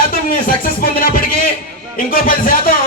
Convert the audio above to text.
మేము సక్సెస్ పొందినప్పటికీ ఇంకో 10%